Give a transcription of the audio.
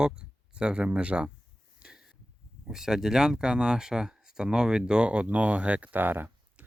Це вже межа. Уся ділянка наша становить до 1 гектара.